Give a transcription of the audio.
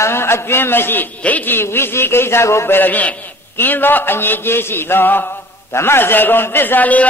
အကျွင်းမရှိ ဒိဋ္ဌိဝိသိကိစ္စကိုပယ်သဖြင့် ကင်းသောအညစ်အကြေးရှိသော ဓမ္မစကုံသစ္စာလေးပ